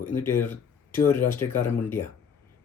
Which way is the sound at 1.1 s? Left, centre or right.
Left.